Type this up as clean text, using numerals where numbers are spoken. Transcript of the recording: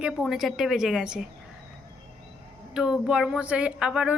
3:45 বেজে গেছে। তো বরমশাই আবারও।